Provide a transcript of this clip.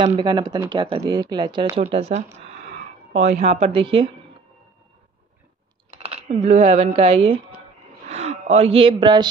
अंबिका ने पता नहीं क्या कर दिया, एक क्लेचर है छोटा सा। और यहाँ पर देखिए ब्लू हेवन का है ये। और ये ब्रश।